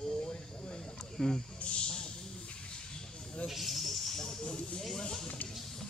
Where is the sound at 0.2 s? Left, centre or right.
Centre.